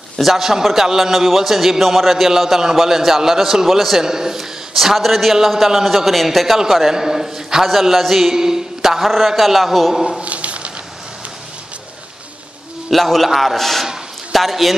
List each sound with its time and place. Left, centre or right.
0.2 s a man's voice: centre
9.0 s a man's voice: centre
10.2 s a sound: right
12.9 s a man's voice: centre